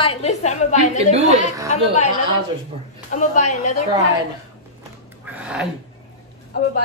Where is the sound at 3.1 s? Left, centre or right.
Left.